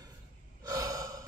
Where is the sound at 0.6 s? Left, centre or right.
Centre.